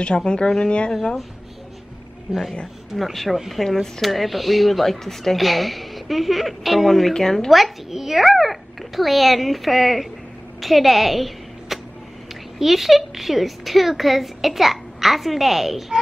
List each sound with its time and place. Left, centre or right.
0.0 s speech: left
3.0 s a woman's voice: centre
7.9 s a woman's voice: centre